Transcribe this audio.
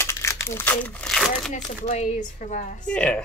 We'll save Darkness Ablaze for last. Yeah.